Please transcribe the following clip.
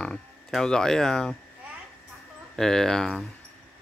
Theo dõi để.